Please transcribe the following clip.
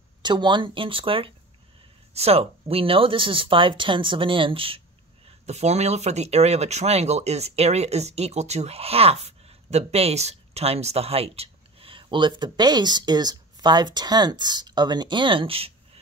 to 1 inch squared? So we know this is 5/10 of an inch. The formula for the area of a triangle is area is equal to half the base times the height. Well, if the base is 5/10 of an inch,